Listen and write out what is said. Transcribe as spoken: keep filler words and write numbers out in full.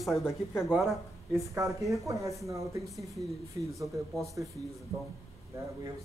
Saiu daqui, porque agora esse cara aqui reconhece: não, eu tenho sim filhos, eu posso ter filhos, então, né, o erro.